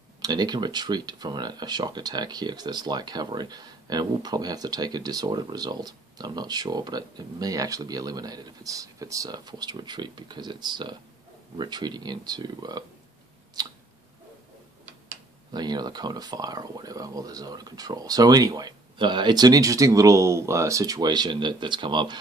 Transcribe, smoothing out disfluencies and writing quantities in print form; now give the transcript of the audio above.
And it can retreat from a shock attack here because there's light cavalry, and it will probably have to take a disordered result. I'm not sure, but it may actually be eliminated if it's forced to retreat, because it's retreating into you know, the cone of fire or whatever, or the zone of control. So anyway, it's an interesting little situation that's come up.